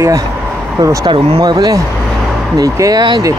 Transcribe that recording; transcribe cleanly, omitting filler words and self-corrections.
Voy a buscar un mueble de Ikea, de